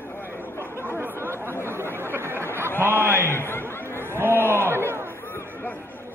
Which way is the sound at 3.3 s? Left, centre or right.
Left.